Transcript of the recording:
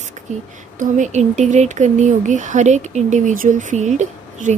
की, तो हमें इंटीग्रेट करनी होगी हर एक individual field ring.